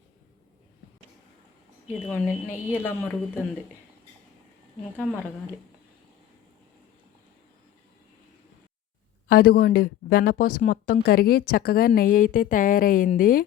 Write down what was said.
ఇదిగోండి, నెయ్యి ఇలా మరుగుతుంది, ఇంకా మరగాలి. అదిగోండి, వెన్నపూస మొత్తం కరిగి చక్కగా నెయ్యి అయితే తయారయ్యింది.